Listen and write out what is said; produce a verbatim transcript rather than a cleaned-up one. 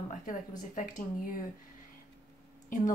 I feel like it was affecting you in the